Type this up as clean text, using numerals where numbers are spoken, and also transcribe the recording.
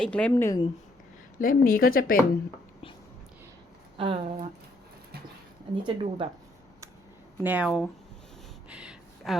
อีกเล่มหนึ่ง เล่มนี้ก็จะเป็น อันนี้จะดูแบบ แนว